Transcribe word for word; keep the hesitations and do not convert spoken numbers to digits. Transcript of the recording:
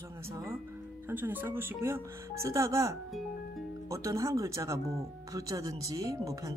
정해서 천천히 써보시고요. 쓰다가 어떤 한 글자가 뭐 불자든지 뭐 변.